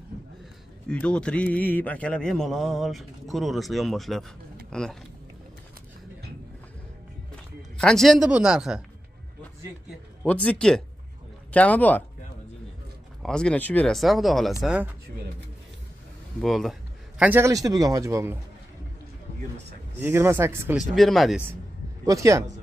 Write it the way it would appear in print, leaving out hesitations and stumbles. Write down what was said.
Uyda o'tirib, akalar bemalol ko'raverasizlar yonboshlab. Mana. Qancha endi bu narxi? 32. 32. Kami bor. Ozgina tushib berasiz, xudo xolasa. Tushib beraman. Bo'ldi. Qancha qilishdi bugun hoji boboni? 28. 28 qilishdi, bermadingiz. O'tgan.